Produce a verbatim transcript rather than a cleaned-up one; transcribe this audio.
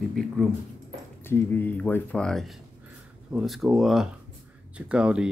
The big room, T V, Wi-Fi. So let's go uh, check out the.